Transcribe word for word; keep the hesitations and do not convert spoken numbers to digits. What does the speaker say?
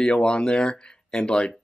On there, and like.